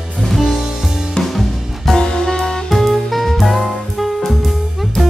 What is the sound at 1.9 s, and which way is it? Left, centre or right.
Music, left.